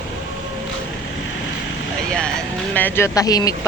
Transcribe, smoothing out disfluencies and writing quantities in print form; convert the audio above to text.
Ayan, medyo tahimik pa.